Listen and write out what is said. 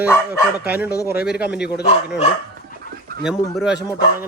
കൊടുക്കാനുണ്ടോന്ന് കുറേ പേര് കമൻറ്റിൽ കൂടെ ചോദിക്കുന്നുണ്ട്. ഞാൻ മുമ്പ് ഒരു പ്രാവശ്യം മുട്ട.